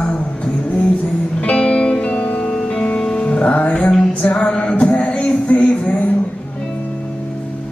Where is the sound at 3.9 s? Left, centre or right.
Centre.